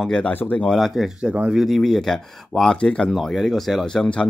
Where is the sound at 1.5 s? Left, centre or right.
Centre.